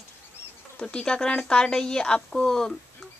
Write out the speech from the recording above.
तो टीकाकरण कार्ड ये आपको।